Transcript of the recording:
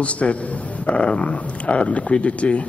Boosted liquidity.